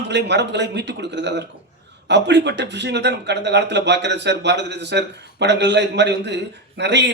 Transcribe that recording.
மரபுகளை மீட்டு கொடுக்கறதா தான் இருக்கும். அப்படிப்பட்ட விஷயங்கள் தான் நம்ம கடந்த காலத்தில் பாக்கியராஜ் சார், பாரதிராஜா சார் படங்கள்லாம் இது மாதிரி வந்து நிறைய.